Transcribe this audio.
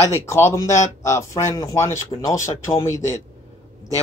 Why they call them that? Friend Juan Espinosa told me that they